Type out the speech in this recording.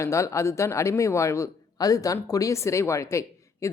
வாழ்ந்தால் அதுதான் அடிமை வாழ்வு, அதுதான் கொடிய சிறை வாழ்க்கை.